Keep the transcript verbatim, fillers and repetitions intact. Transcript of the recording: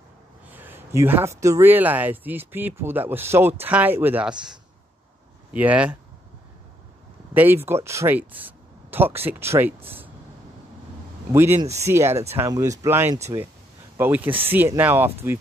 You have to realize these people that were so tight with us, yeah, they've got traits, toxic traits. We didn't see it at the time, we was blind to it. But we can see it now after we've